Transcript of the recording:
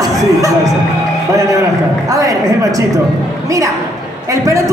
Sí, gracias. Vaya Nebraska. A ver. Es el machito. Mira, el pelo.